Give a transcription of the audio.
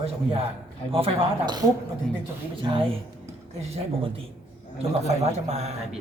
ไว้สองอย่าง พอไฟฟ้าดับปุ๊บมันถึงดึงจากนี้ไปใช้ก็จะใช้ปกติจนกว่าไฟฟ้าจะมา